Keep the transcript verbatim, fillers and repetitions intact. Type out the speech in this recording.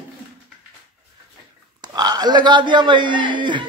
आ, लगा दिया भाई।